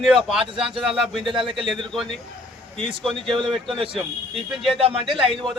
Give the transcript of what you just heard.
పాత సంవత్సరాల బిందెలకి ఎదుర్కొని తీసుకొని జేబులో పెట్టుకొని వచ్చాం. టిఫిన్ చేద్దామంటే లైన్ పోతుంది.